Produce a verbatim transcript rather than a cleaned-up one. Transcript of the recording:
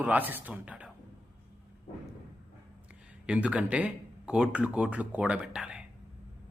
రాసిస్తూ ఉంటాడు. ఎందుకంటే కోట్లు కోట్లు కూడబెట్టాలి.